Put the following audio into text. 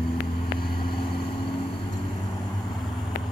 (no speech)